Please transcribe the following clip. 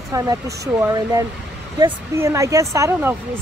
Time at the shore, and then just being, I guess, I don't know if it was